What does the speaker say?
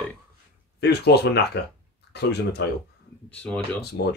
If he was close with Naka, clues in the title. Samoa Joe. Samoa.